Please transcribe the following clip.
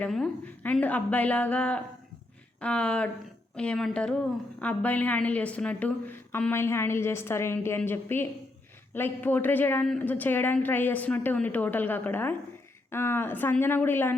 And అబ్బాయిలాగా ఏమంటారు, అబ్బాయిని handle చేస్తున్నట్టు అమ్మాయిని హ్యాండిల్ చేస్తారు ఏంటి అని చెప్పి లైక్ పోర్ట్రే చేయడానికి ట్రై చేస్తున్నట్టే ఉంది టోటల్గా అక్కడ. సంజన కూడా ఇలానే.